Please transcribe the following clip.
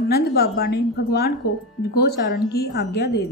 नंद बाबा ने भगवान को गोचारण की आज्ञा दे दी।